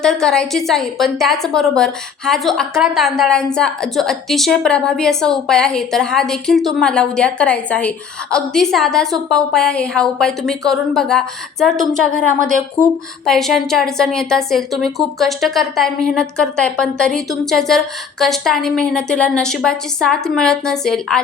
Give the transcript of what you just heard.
तर करायचीच आहे, पण त्याचबरोबर हा जो 11 तांदळांचा जो अतिशय प्रभावी असा उपाय आहे तर हा देखील तुम्हाला उद्या करायचा आहे. अगदी साधा सोपा उपाय आहे. हा उपाय तुम्ही करून बघा. जर तुमच्या घरामध्ये खूप पैशांची अडचण येत असेल, तुम्ही खूप कष्ट करताय, मेहनत करताय, पण तरी तुमच्या जर कष्ट आणि मेहनतीला नशिबाची साथ मिळत नसेल,